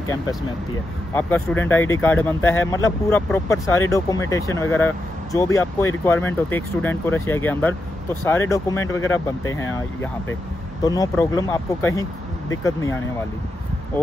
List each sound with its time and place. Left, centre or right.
1.1 s speech: centre
10.8 s speech: centre